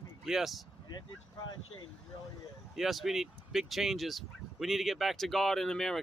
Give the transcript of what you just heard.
Yes. And it's a crying shame, it really is. Yes, we need big changes. We need to get back to God in America.